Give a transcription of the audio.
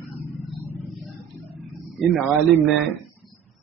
इन आलिम ने।